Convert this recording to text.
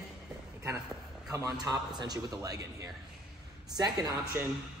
and kind of come on top essentially with the leg in here. Second option.